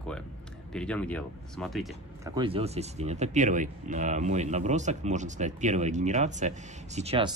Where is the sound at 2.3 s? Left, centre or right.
Centre.